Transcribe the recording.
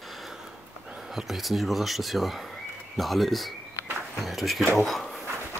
Hat mich jetzt nicht überrascht, dass hier eine Halle ist. Und hier durch geht auch.